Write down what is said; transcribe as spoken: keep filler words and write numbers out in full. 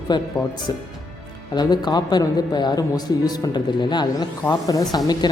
Parts, அதாவது copper வந்து இப்போ யாரும் மோஸ்ட்லி யூஸ் பண்ணுறது இல்லைல்ல, அதனால காப்பரை சமைக்கிற.